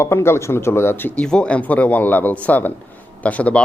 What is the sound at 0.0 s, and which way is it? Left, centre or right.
Speech, left.